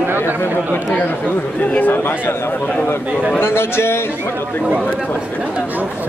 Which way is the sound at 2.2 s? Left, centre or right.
Left.